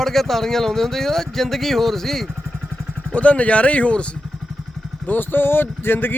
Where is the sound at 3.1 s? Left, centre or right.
Left.